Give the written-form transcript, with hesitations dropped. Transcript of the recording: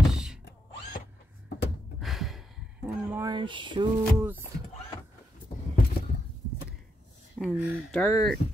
And more shoes and dirt.